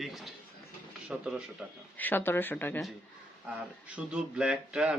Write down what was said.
Fixed 1700 টাকা। 1700 টাকা। জি। আর শুধু ব্ল্যাকটা।